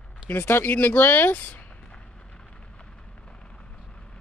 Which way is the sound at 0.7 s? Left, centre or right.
Left.